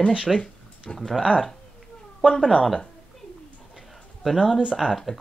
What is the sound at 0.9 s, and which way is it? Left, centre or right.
Speech, centre.